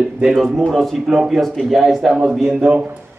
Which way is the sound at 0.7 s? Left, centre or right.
Centre.